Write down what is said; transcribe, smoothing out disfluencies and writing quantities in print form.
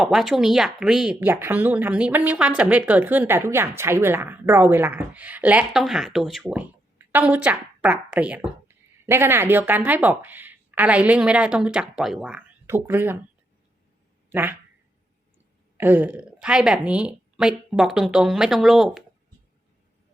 บอกว่าช่วงนี้อยากรีบอยากทำนู่นทำนี่มันมีความสำเร็จเกิดขึ้นแต่ทุกอย่างใช้เวลารอเวลา และต้องหาตัวช่วย ต้องรู้จักปรับเปลี่ยน ในขณะเดียวกันไพ่บอกอะไรเร่งไม่ได้ต้องรู้จักปล่อยวางทุกเรื่อง นะ เออไพ่แบบนี้ไม่บอกตรงๆ ไม่ต้องโลภ